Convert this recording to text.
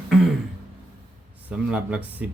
สำหรับหลักสิบ